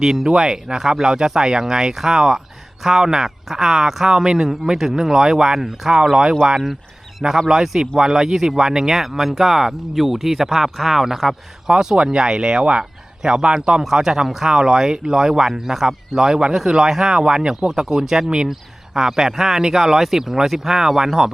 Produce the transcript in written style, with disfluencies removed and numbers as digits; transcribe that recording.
ดินด้วยนะครับ เราจะใส่ยังไงข้าวหนัก ข้าวไม่ถึง100วัน ข้าว100วันนะครับ110วัน120วันอย่างเงี้ยมันก็อยู่ที่สภาพข้าวนะครับ เพราะส่วนใหญ่แล้วอ่ะแถวบ้านต้อมเขาจะทำข้าว100วันนะครับ100วันก็คือ105วันอย่างพวกตระกูลแจสมิน85นี่ก็110ถึง115วันหอม